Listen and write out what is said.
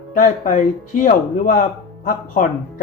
ได้ไปเที่ยวหรือว่าพักผ่อน